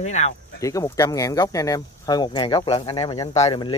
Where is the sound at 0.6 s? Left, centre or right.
Centre.